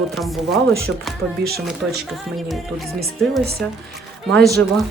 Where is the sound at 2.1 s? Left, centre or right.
Centre.